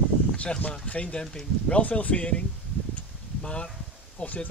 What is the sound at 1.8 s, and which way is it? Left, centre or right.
Speech, left.